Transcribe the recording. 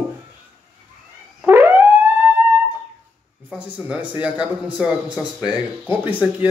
Não faça isso não, isso aí acaba com suas pregas. Compre isso aqui.